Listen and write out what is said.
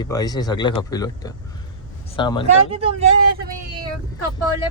पैसे सगळे खपविल वाटतं सामान. काय ते तुमच्या मी खपवले.